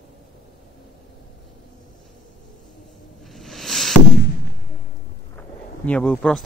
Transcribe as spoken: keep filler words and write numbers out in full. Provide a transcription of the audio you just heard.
Не, был просто.